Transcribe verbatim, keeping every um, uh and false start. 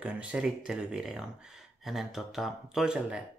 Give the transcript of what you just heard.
Selittelyvideon hänen tota, toiselle.